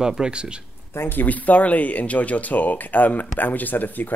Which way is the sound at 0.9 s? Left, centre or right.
Left.